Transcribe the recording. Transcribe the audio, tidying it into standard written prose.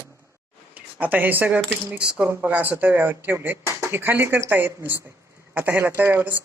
आता हे सगळं पीठ मिक्स करून बघा असं तव्यावर ठेवले, हे खाली करता येत नसते. आता ह्याला तव्यावरच.